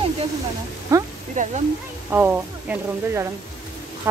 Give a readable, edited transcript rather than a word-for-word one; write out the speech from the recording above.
Hah? Di dalam. Oh, yang room tuh di dalam.